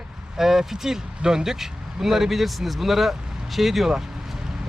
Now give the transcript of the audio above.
Fitil döndük. Bunları bilirsiniz. Bunlara şey diyorlar.